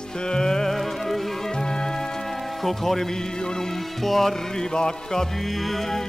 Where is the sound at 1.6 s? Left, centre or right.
Centre.